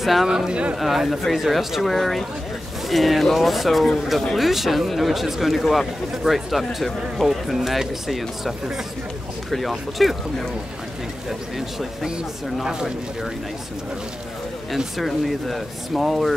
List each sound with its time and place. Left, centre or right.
0.0 s speech: centre
0.3 s speech: centre
0.7 s speech: centre
4.4 s speech: centre
15.0 s speech: centre